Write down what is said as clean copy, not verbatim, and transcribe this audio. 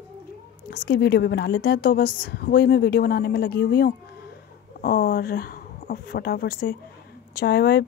इसकी वीडियो भी बना लेते हैं। तो बस वही मैं वीडियो बनाने में लगी हुई हूँ। और अब फटाफट से चाय वाय।